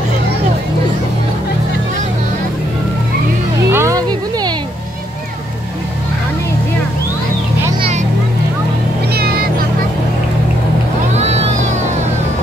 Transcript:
Abi bu ne?